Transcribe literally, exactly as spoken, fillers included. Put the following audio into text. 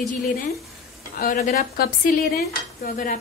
ले रहे हैं। और अगर आप कप से ले रहे हैं तो अगर आप।